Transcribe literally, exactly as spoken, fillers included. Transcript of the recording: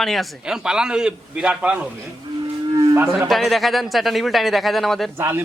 পানি আছে। এখন পালান ওই বিরাট পালান হবে। টাইনি দেখা দেন, চারটা নিবিল টাইনি দেখা দেন আমাদের। জালি।